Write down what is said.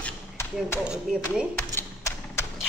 យើងបុករបៀបនេះ។